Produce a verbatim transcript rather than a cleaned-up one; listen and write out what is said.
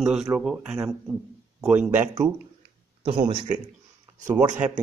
Windows logo, and I'm going back to the home screen. So what's happening?